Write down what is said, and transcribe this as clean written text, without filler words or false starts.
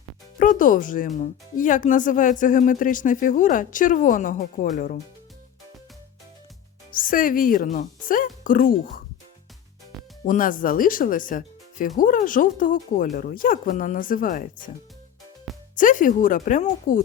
Продовжуємо. Як називається геометрична фігура червоного кольору? Все вірно, це круг. У нас залишилася фігура жовтого кольору. Як вона називається? Це фігура прямокутника.